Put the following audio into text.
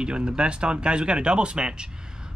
Doing the best on. Guys, we got a double smash.